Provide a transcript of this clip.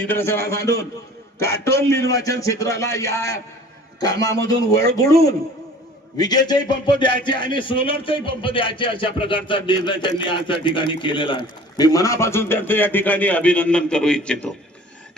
निदर्शनास आणून काटोल निर्वाचन क्षेत्राला या कामामधून वळगुडून विजेचेही पंप द्यायचे आणि सोलरचेही पंप द्यायचे, अशा प्रकारचा निर्णय त्यांनी आज त्या ठिकाणी केलेला आहे. मी मनापासून त्यांचं या ठिकाणी अभिनंदन करू इच्छितो.